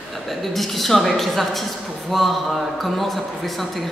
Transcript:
De discussion avec les artistes pour voir comment ça pouvait s'intégrer.